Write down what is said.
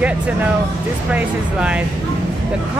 Get to know this place is life. The